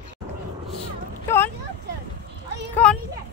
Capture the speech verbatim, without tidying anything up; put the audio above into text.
Go on. Go on.